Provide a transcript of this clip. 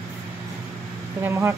Tú mejor.